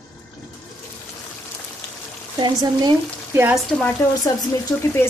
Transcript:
Friends, हमने प्याज, टमाटर और सब्ज़ मिर्चों की पेस्ट।